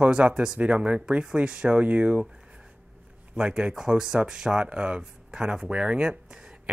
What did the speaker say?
Close off this video, I'm going to briefly show you like a close-up shot of kind of wearing it.